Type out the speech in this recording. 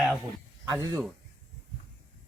Ajijur.